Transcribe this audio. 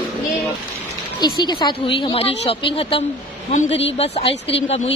ये इसी के साथ हुई हमारी शॉपिंग ख़त्म। हम गरीब बस आइसक्रीम का मुँह।